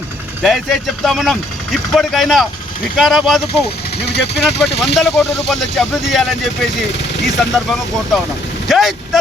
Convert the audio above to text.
దయచేసి చెప్తా ఉన్నాం, ఇప్పటికైనా వికారాబాద్కు నువ్వు చెప్పినటువంటి వందల కోట్ల రూపాయలు తెచ్చి అభివృద్ధి చేయాలని చెప్పేసి ఈ సందర్భంగా కోరుతా ఉన్నాం. జై.